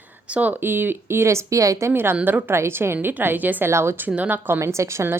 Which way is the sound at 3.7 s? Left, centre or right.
Right.